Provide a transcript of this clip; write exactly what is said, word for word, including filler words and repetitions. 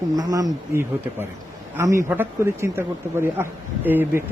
নানান ই হতে পারে। আমি হঠাৎ করে চিন্তা করতে পারি, আহ, এই ব্যক্তি।